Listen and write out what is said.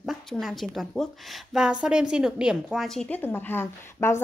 Bắc, Trung Nam trên toàn quốc. Và sau đây em xin được điểm qua chi tiết từng mặt hàng. Báo.